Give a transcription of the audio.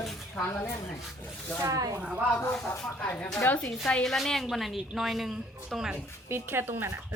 ทานละแน่นให้ ใช่ หาว่าโทรศัพท์มาไก่นะ เดี๋ยวสีใส่ละแนงบนนั้นอีกหน่อยนึงตรงนั้น ปิดแค่ตรงนั้นอะ